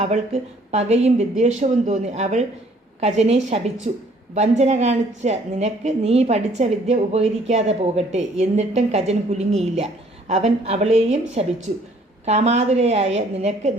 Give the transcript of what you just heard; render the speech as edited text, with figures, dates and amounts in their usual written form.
അവൾക്ക് പകയും വിദ്വേഷവും തോന്നി. അവൾ കചനെ ശപിച്ചു. വഞ്ചന കാണിച്ച നിനക്ക് നീ പഠിച്ച വിദ്യ ഉപകരിക്കാതെ പോകട്ടെ. എന്നിട്ടും കചൻ കുലുങ്ങിയില്ല. അവൻ അവളെയും ശപിച്ചു. കാമാതുരയായ നിനക്ക്